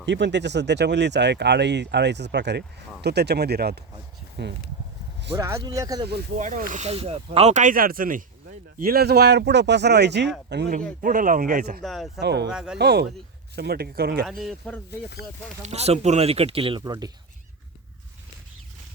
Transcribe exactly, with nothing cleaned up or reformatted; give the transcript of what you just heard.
ही पण त्याच्या त्याच्यामधलीच एक आळाई आळाईचाच प्रकार आहे, तो त्याच्यामध्ये राहतो. अच्छा. हम्म. बरं, अजून एखादा बल्ब वाढवला तर काही फरक अहो, काहीच अडचण नाही. नाही ना? हिलाच वायर पुढं पसरवायची हा, आणि पुढं लावून घ्यायचा. अजून दहा- सतरा हो हो गल्ल्यामध्ये. शंभर टक्के करून घ्या. आणि परत एक थोडासा मागे. संपूर्ण कट केलेला प्लॉट आहे.